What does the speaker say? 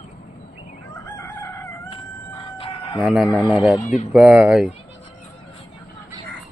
નાના નાના રાજદીપભાઈ.